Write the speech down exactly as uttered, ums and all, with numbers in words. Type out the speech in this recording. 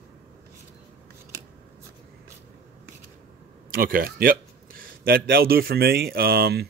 Okay, yep. That, that'll do it for me. Um,